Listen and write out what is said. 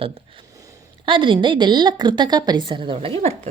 ಆದ್ದರಿಂದ ಇದೆಲ್ಲ ಕೃತಕ ಪರಿಸರದ ಒಳಗೆ ಬರ್ತದೆ.